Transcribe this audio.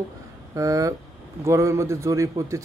গরমের মধ্যে জড়িয়ে পড়তে।